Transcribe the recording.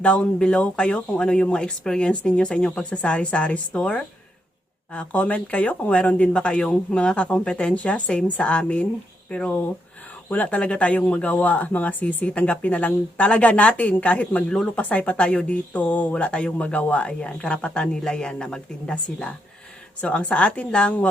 Down below kayo kung ano yung mga experience ninyo sa inyong pagsasari-sari store. Comment kayo kung meron din ba kayong mga kakompetensya, same sa amin. Pero wala talaga tayong magawa, mga sisi. Tanggapin na lang talaga natin kahit maglulupasay pa tayo dito, wala tayong magawa. Ayan, karapatan nila yan na magtinda sila. So, ang sa atin lang,